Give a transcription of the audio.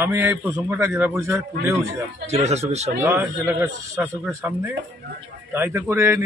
আমি এই প্রসঙ্গটা জেলা পরিষদে তুলেও ছিলাম জেলা শাসকের সামনে। তাইতে করে।